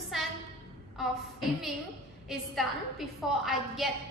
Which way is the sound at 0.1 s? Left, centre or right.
Centre.